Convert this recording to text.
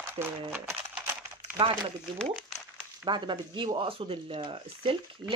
بعد ما بتجيبوه، بعد ما بتجيبوا أقصد السلك.